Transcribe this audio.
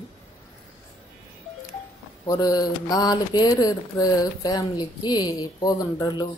ஒரு 4 பேர் இருக்கிற ஃபேமிலிக்கு போதுன்ற அளவுக்கு.